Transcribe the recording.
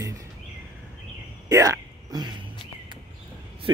Yeah.